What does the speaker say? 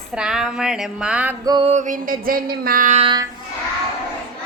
શ્રાવણમાં Govind જન્મા.